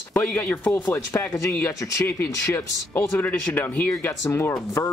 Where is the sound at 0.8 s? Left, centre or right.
Left.